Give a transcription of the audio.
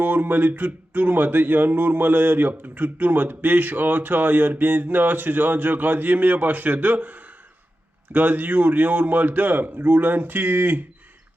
Normali tutturmadı. Yani normal ayar yaptım. Tutturmadı. 5-6 ayar benzini açınca ancak gaz yemeye başladı. Gaz yiyor normalde. Rolanti.